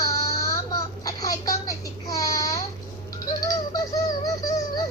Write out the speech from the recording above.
มองทักทายกล้องหน่อยสิคะ